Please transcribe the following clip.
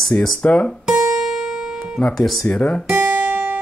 Sexta, na terceira.